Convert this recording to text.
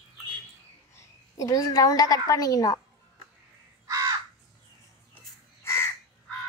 இப்படி ரவுண்டாக கட் பண்ணிக்கணும்.